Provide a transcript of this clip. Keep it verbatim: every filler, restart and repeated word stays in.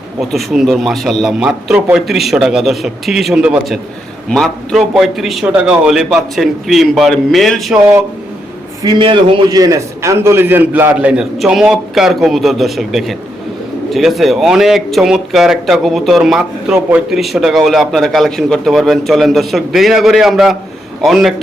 কত সুন্দর মাশাল্লাহ, মাত্র পঁয়ত্রিশশো টাকা। দর্শক, ঠিকই শুনতে পাচ্ছেন, মাত্র পঁয়ত্রিশশো টাকা হলে পাচ্ছেন ক্রিম বার মেল সহ ফিমেল হোমোজিয়ানাস অ্যান্ডোলিজিয়ান ব্লাড লাইনের চমৎকার কবুতর। দর্শক দেখেন, ঠিক আছে, অনেক চমৎকার একটা কবুতর, মাত্র পঁয়ত্রিশশো টাকা হলে আপনারা কালেকশন করতে পারবেন। চলেন দর্শক, দেরি না করে আমরা অন্য একটা।